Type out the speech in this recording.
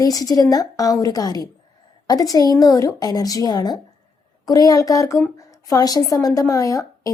ഉദ്ദേശിച്ചിരുന്ന ആ ഒരു കാര്യം അത് ചെയ്യുന്ന ഒരു എനർജിയാണ്. കുറേ ആൾക്കാർക്കും ഫാഷൻ സംബന്ധമായ